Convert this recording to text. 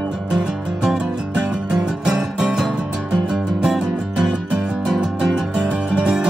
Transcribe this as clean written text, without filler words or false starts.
(no speech)